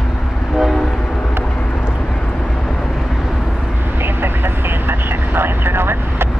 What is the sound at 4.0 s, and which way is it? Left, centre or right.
Vehicle, right.